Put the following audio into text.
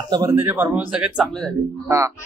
आतापर्यंतचे परफॉर्मन्स सगळ्यात चांगले झाले.